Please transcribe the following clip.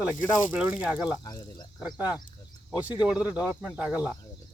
ಗಿಡ ಬೆಳವಣಿಗೆ ಆಗಲ್ಲ. ಆಗೋದಿಲ್ಲ. ಕರೆಕ್ಟಾ? ಔಷಧಿ ಹೊಡೆದ್ರೆ ಡೆವಲಪ್ಮೆಂಟ್ ಆಗಲ್ಲ. ಆಗೋದಿಲ್ಲ.